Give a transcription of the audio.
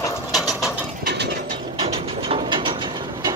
(no speech)